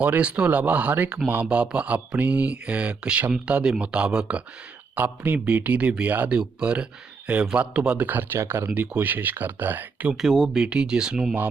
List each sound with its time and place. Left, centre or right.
0.0 s speech: right
1.5 s speech: centre
4.9 s speech: right
8.0 s speech: right
8.7 s speech: right
10.1 s speech: centre
10.5 s speech: centre